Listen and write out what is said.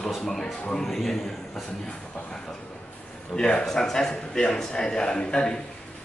Terus mengeksplor diri. Pesannya apa, Pak Gatot? Ya, pesan saya seperti yang saya jalani tadi.